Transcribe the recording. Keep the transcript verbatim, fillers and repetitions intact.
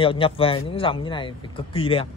Nhập về những dòng như này phải cực kỳ đẹp.